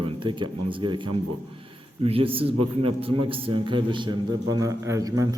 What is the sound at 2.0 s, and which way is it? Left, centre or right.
A man's voice, centre.